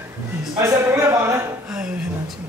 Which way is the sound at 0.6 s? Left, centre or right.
Right.